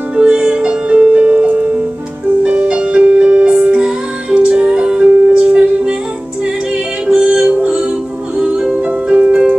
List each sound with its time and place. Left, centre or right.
0.1 s music: right
7.4 s music: right
8.8 s music: right
9.3 s keyboard: right